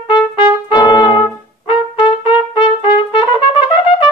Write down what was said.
(no speech)